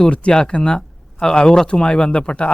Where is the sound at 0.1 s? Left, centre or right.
Left.